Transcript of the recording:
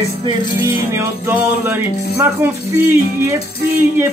Sterline o dollari, ma con figli e figli e